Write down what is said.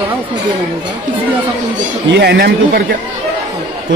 उसमें देना होगा, इसलिए ऐसा कोई दिक्कत। ये एनएम के ऊपर क्या?